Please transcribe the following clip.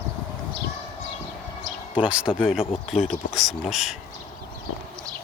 Burası da böyle otluydu bu kısımlar.